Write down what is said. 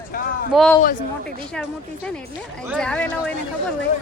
બહુ જ મોટી વિશાળ મૂર્તિ છે ને, એટલે જે આવેલા હોય એને ખબર હોય.